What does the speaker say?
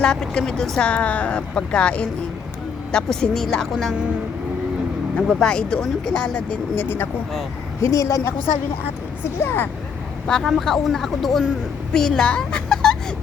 Lapit kami doon sa pagkain eh. Tapos hinila ako ng babae doon, yung kilala din niya din ako. Oh. Hinila niya ako, sabi niya, "Ate, sige na. Baka makauna ako doon pila."